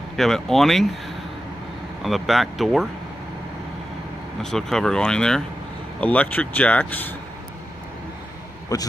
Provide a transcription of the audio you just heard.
You have an awning on the back door. Nice little covered awning there. Electric jacks, which is